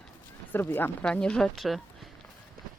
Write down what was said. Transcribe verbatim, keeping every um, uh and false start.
Zrobiłam pranie rzeczy.